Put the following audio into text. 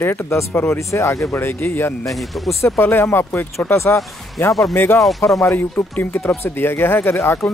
Date 10 फरवरी से आगे बढ़ेगी या नहीं। तो उससे पहले हम आपको एक छोटा सा यहाँ पर मेगा ऑफर हमारे यूट्यूब टीम की तरफ से दिया गया है। अगर आकलन।